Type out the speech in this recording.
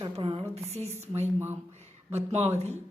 Start பண்ணாலும் this is my mom Padmavathi.